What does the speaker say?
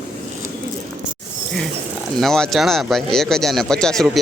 નવા ચણા ભાઈ, 1050 રૂપિયા.